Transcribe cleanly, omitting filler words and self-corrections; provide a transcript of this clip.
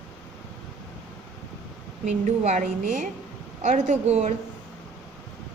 મીંડું વાળીને અર્ધગોળ.